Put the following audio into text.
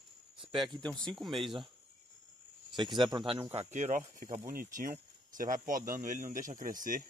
Esse pé aqui tem uns 5 meses, ó. Se você quiser plantar em um caqueiro, ó, fica bonitinho. Você vai podando ele, não deixa crescer.